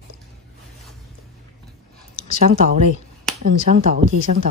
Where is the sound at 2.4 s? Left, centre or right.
Right.